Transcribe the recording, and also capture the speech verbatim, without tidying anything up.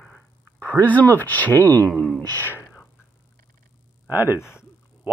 Prism of Change. That is